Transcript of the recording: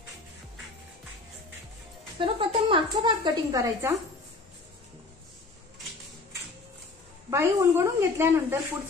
सर्वप्रथम मागचा भाग कटिंग करायचा. बाही उलगडून घेतल्यानंतर पुढचा